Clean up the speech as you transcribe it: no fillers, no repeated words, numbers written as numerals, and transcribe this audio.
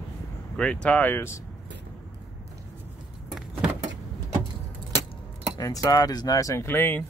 Great tires. Inside is nice and clean.